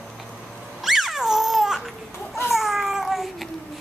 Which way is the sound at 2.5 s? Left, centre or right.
Centre.